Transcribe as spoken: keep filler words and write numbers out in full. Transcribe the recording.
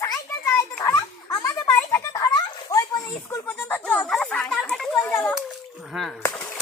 Cycle চালাইতে ধরো, আমাদের বাড়ি থেকে ধরো ওই পর্যন্ত স্কুল পর্যন্ত চল, তাহলে সাঁতার কেটে চলে যাবো। হ্যাঁ।